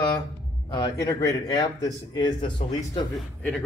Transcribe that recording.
Integrated amp. This is the Solista integrated.